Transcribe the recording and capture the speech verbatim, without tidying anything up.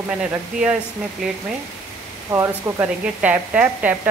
मैंने रख दिया इसमें प्लेट में और उसको करेंगे tap tap tap.